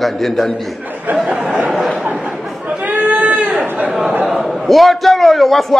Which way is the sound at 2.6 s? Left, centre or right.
Right.